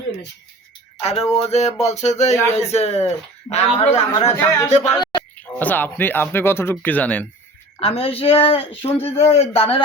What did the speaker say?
আরে ও যে বলছে যে হয়েছে আমার। আচ্ছা, আপনি আপনি কতটুকু কি জানেন? আমি এসে শুনছি যে ধানের।